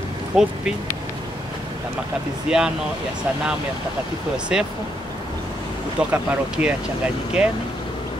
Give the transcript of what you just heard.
Fupi la makabidhiano ya sanamu ya Mtakatifu Yosefu kutoka parokia ya Changanyikeni.